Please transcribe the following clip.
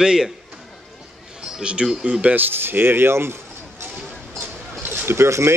Tweeën. Dus doe uw best, heer Jan. De burgemeester.